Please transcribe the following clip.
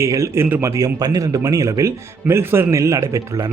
இன்று மதியம் 12 மணியளவில் மெல்பர்னில் நடைபெற்றுள்ளன.